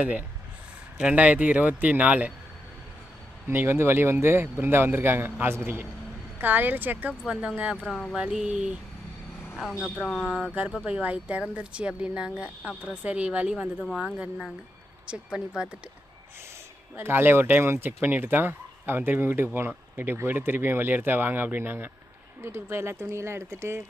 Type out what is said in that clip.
2024 இன்றைக்கி வந்து வலி வந்து பிருந்தா வந்திருக்காங்க ஆஸ்பத்திரிக்கு. காலையில் செக்கப் வந்தவங்க. அப்புறம் வலி அவங்க அப்புறம் கர்ப்பப்பை வாய் திறந்துருச்சு அப்படின்னாங்க. அப்புறம் சரி வலி வந்ததும் வாங்கன்னாங்க. செக் பண்ணி பார்த்துட்டு காலையில் ஒரு டைம் வந்து செக் பண்ணிட்டு தான் அவன் திருப்பி வீட்டுக்கு போனான். வீட்டுக்கு போயிட்டு திருப்பியும் வலி எடுத்தால் வாங்க அப்படின்னாங்க. வீட்டுக்கு போய் எல்லா துணியெல்லாம் எடுத்துகிட்டு.